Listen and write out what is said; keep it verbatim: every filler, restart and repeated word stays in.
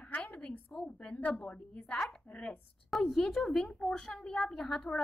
Hind wings को when the body is at rest. तो ये जो विंग पोर्शन भी आप यहाँ थोड़ा।